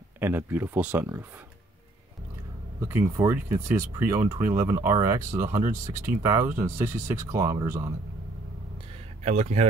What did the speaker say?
And a beautiful sunroof. Looking forward, you can see this pre-owned 2011 RX is 116,066 kilometers on it. And looking ahead